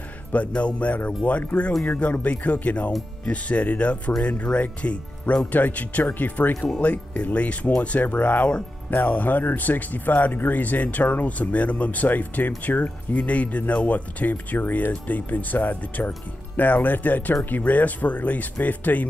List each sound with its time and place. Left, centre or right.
0.6 s speech: left